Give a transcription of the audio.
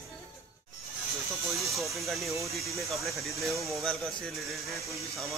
दोस्तों कोई भी शॉपिंग करनी हो, OTT में कपड़े खरीदने हो, मोबाइल का से रिलेटेड कोई भी सामान।